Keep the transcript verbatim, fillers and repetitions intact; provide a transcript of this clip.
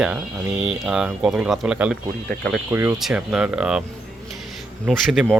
আমি গতকাল রাতবেলা কালেক্ট করি। এটা কালেক্ট করি হচ্ছে আপনার নরসিংদী।